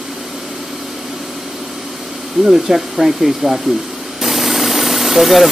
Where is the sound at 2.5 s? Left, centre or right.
Centre.